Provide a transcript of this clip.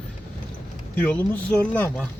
Yolumuz zorlu ama.